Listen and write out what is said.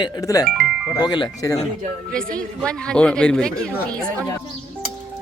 എടുത്തില്ലേ? ഓക്കെ അല്ലേ? ശരി എന്നാ. Received ഓ, വരും, വരും. 120 rupees on.